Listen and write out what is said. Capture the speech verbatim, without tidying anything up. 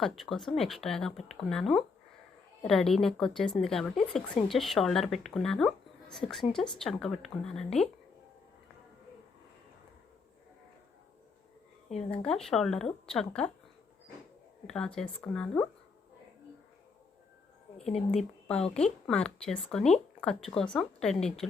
ఖర్చు కోసం ఎక్స్ట్రాగా పెట్టుకున్నాను. రెడీ నెక్ వచ్చేసింది కాబట్టి six inches shoulder పెట్టుకున్నాను, సిక్స్ ఇంచెస్ చంక పెట్టుకున్నానండి. ఈ విధంగా షోల్డరు చంక డ్రా చేసుకున్నాను. ఎనిమిది పావుకి మార్క్ చేసుకొని ఖర్చు కోసం రెండు ఇంచులు.